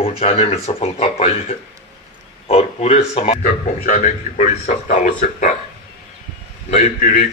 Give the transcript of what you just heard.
पहुंचाने में सफलता पाई है और पूरे समाज तक पहुंचाने की बड़ी सख्त आवश्यकता है। नई पीढ़ी।